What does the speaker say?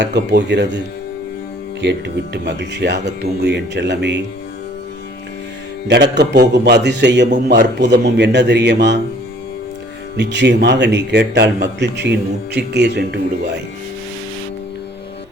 நடக்கப் போகிறது? கேட்டுவிட்டு மகிழ்ச்சியாக தூங்கு என் செல்லமே. நடக்கப் போகும் அதிசயமும் அற்புதமும் என்ன தெரியுமா? நிச்சயமாக நீ கேட்டால் மகிழ்ச்சியின் உச்சிக்கே சென்று விடுவாய்.